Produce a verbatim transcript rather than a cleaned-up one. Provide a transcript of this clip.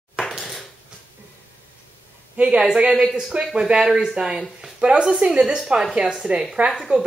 Hey guys, I gotta make this quick. My battery's dying. But I was listening to this podcast today, Practical.